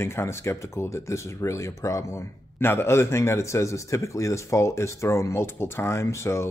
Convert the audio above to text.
Been kind of skeptical that this is really a problem. Now, the other thing that it says is typically this fault is thrown multiple times. So